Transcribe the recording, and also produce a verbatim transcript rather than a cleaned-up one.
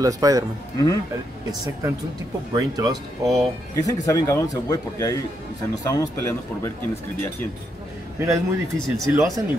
La Spider-Man. Uh-huh. Exactamente, un tipo Brain Trust o... Que dicen que está bien cabrón ese güey, porque ahí, o sea, nos estábamos peleando por ver quién escribía a quién. Mira, es muy difícil. Si lo hacen.